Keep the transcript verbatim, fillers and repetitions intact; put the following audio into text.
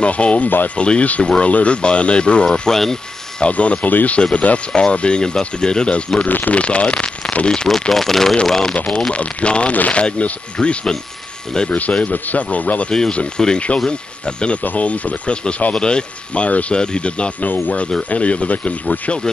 A home by police who were alerted by a neighbor or a friend. Algona police say the deaths are being investigated as murder-suicide. Police roped off an area around the home of John and Agnes Driesman. The neighbors say that several relatives, including children, had been at the home for the Christmas holiday. Meyer said he did not know whether any of the victims were children.